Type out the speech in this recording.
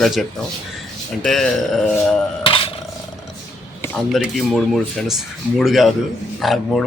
చెప్పాం. అంటే అందరికీ మూడు మూడు ఫ్రెండ్స్, మూడు కాదు, నాకు మూడు.